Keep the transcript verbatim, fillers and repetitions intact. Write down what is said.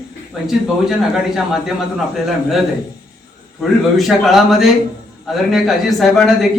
वंचित बहुजन आघाडीच्या माध्यमातून आपल्याला मिळत आहे. पुढील भविष्य काळामध्ये आदरणीय काजी साहेबांना देखील.